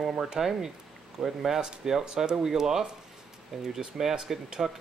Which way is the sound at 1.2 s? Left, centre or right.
Centre.